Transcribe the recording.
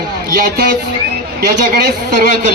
याच्याकडे सर्वांचं.